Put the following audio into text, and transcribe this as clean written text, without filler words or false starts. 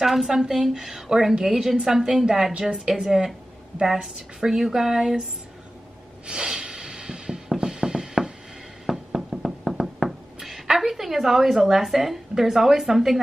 On something or engage in something that just isn't best for you guys. Everything is always a lesson. There's always something.